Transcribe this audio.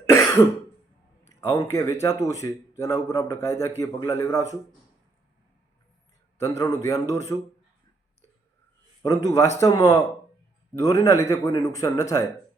આવું કે વેચાતું હશે તો એના ઉપર આપણે કાયદાકીય પગલાં લેવડાવશું, તંત્રનું ધ્યાન દોરશું. પરંતુ વાસ્તવમાં દોરીના લીધે કોઈને નુકસાન ન થાય.